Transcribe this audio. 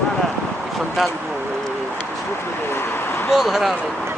І фонтан був, і тут люди в футбол грали.